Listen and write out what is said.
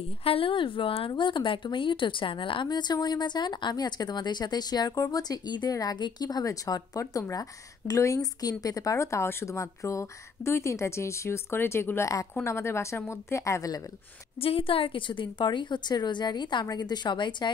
Hello everyone, welcome back to my YouTube channel. আমি হচ্ছে মহিমা জান। আমি আজকে তোমাদের সাথে শেয়ার করব যে ঈদের আগে কিভাবে ঝটপট তোমরা গ্লোয়িং স্কিন পেতে পারো, তাও শুধুমাত্র 2-3টা জিনিস ইউজ করে, যেগুলো এখন আমাদের বাসার মধ্যে অ্যাভেলেবেল। যেহেতু আর কিছুদিন পরেই হচ্ছে রোজার ঈদ, আমরা কিন্তু সবাই চাই।